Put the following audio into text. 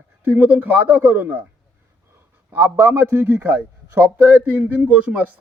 ঠিক মতন খাওয়া দাওয়া করো না। আব্বা আমা ঠিকই খায়, সপ্তাহে 3 দিন গোশ মাছ।